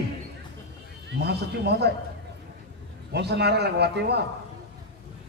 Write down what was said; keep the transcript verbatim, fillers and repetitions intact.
महासचिव महोदय, कौन सा नारा लगवाते हो आप?